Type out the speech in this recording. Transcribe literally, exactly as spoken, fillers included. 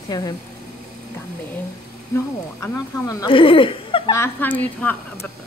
Tell him, "Come in." No, I'm not telling them nothing. Last time you taught.